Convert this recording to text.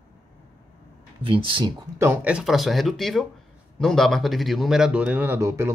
25. Então, essa fração é redutível, não dá mais para dividir o numerador e o denominador pelo